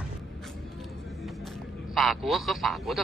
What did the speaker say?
法国和法国的。